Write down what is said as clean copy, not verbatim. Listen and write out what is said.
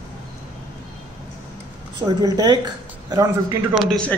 So it will take around 15 to 20 seconds.